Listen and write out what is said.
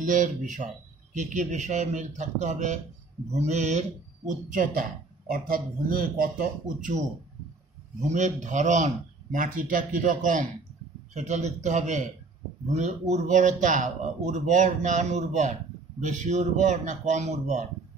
মিলের বিষয়। কী কী বিষয়ে মিল থাকতে হবে? ভূমির উচ্চতা, অর্থাৎ ভূমি কত উঁচু, ভূমির ধরন, মাটিটা কীরকম সেটা লিখতে হবে। ভূমির উর্বরতা, উর্বর না অনুর্বর, বেশি উর্বর না কম উর্বর।